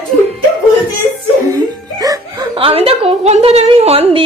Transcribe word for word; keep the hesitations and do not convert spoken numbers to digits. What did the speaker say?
আমি তো কখন ধরে আমি হর্ন।